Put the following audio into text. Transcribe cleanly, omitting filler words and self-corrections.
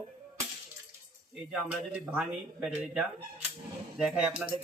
এই যে আমরা যদি ভাঙি ব্যাটারিটা, দেখাই আপনাদের।